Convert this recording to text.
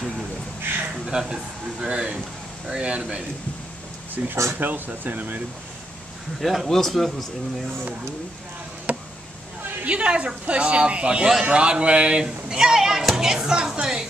He does. He's very, very animated. Seen Shark Tales? That's animated. Yeah, Will Smith was in an animated movie. You guys are pushing me. Oh, fuck it. Broadway. Yeah, I actually get something.